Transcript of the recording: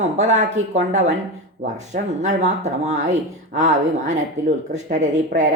9ആക്കിക്കൊണ്ടവൻ വർഷങ്ങൾ മാത്രമായി ആ വിമാനത്തിൽ ഉത്കൃഷ്ടരതി.